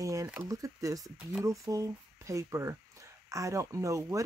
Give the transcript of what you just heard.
And look at this beautiful paper. I don't know what